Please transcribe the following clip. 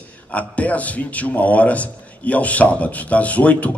Até às 21 horas e aos sábados, das 8